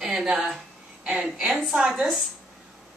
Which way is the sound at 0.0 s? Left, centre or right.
Centre.